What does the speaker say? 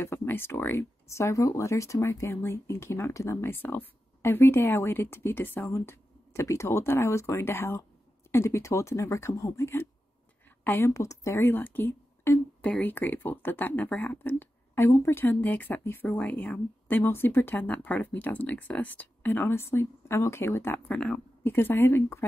Of my story, so I wrote letters to my family and came out to them myself. Every day I waited to be disowned, to be told that I was going to hell, and to be told to never come home again. I am both very lucky and very grateful that that never happened. I won't pretend they accept me for who I am. They mostly pretend that part of me doesn't exist. And honestly, I'm okay with that for now, because I have incredible